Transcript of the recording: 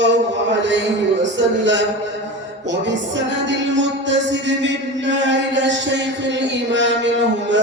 عليه وسلم. وبالسند المتصل منا إلى الشيخ الإمام الهمام.